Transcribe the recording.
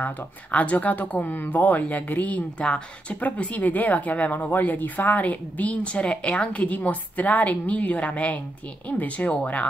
Ha giocato con voglia, grinta, cioè proprio si vedeva che avevano voglia di fare, vincere e anche di mostrare miglioramenti. Invece ora.